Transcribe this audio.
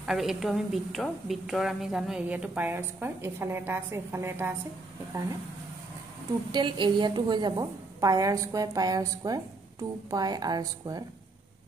আৰু এইটো আমি বৃত্তৰ আমি জানো এৰিয়াটো পাই আৰ স্কোৱাৰ। এইফালে এটা আছে, এইফালে এটা আছে, সেইকাৰণে টোটেল এৰিয়াটো হৈ যাব pi r square pi r square, 2 pi r square।